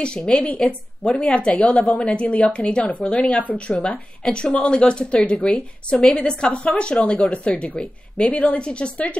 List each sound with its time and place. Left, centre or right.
0.0 s a woman's voice: centre